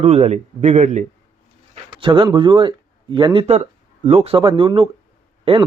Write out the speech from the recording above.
झाले, बिघडले. छगन भुजबळ यांनी तर लोकसभा निवडणूक ऐन.